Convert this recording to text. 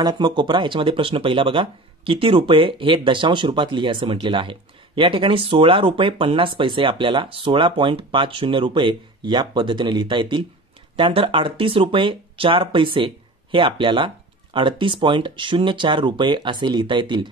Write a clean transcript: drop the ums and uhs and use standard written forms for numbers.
आव्हानात्मक कोपरा, याच्यामध्ये प्रश्न पहिला बघा, किती रुपये हे दशांश रूपात लिहा असं म्हटलेलं आहे. या ठिकाणी 16 रुपये 50 पैसे आपल्याला 16.50 रुपये या पद्धतीने लिहिता येतील. त्यानंतर 38 रुपये 4 पैसे हे आपल्याला 38.04 रुपये असे लिहिता येतील.